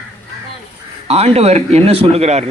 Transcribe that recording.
ஆண்டவர் என்ன சொல்லுகிறார்?